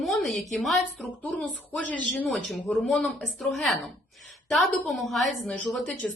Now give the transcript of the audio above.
Гормони, які мають структурну схожість з жіночим гормоном естрогеном та допомагають знижувати частоту.